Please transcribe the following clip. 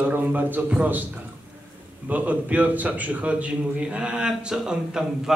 Bardzo prosta, bo odbiorca przychodzi i mówi, a co on tam.